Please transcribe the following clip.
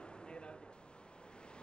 මේක තව.